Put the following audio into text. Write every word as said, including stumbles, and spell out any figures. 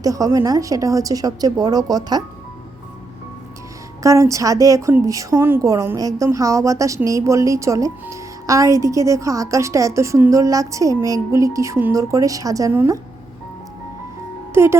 হবে না, সেটা হচ্ছে সবচেয়ে বড় কথা। কারণ ছাদে এখন ভীষণ গরম, একদম হাওয়া বাতাস নেই বললেই চলে। আর এদিকে দেখো আকাশটা এত সুন্দর লাগছে, মেঘগুলি কি সুন্দর করে সাজানো না। তো এটা।